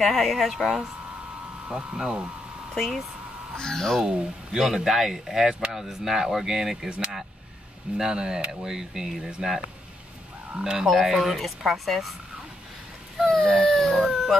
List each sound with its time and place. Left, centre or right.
0.0 s speech: centre
1.7 s speech: centre
2.7 s speech: centre
3.5 s speech: centre
4.0 s speech: centre
6.9 s vehicle: centre
8.0 s speech: centre
10.6 s speech: centre
13.4 s baby cry: centre
14.0 s howl: centre